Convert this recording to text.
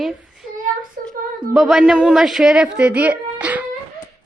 Babaannem ona şeref dedi.